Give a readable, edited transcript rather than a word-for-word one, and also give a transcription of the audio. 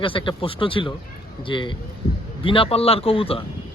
কাছে একটা প্রশ্ন ছিল যে বিনা পাল্লার কবুতর।